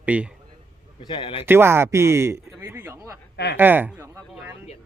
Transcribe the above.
ปี ไม่ใช่อะไร ที่ว่าพี่ จะมีพี่หยองว่ะ เออ พี่หยองก็ประมาณ